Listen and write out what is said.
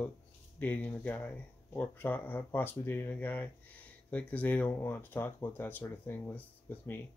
Dating a guy or possibly dating a guy, like, because they don't want to talk about that sort of thing with me.